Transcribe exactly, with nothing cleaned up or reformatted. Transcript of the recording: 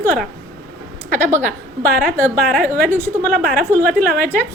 करा. आता बघा, बारा बाराव्या दिवशी तुम्हाला बारा फुलवाती लावायच्या.